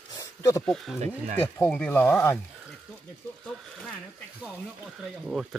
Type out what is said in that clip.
ចុះតពុកផ្ទះភងទៀតឡអញ អូ។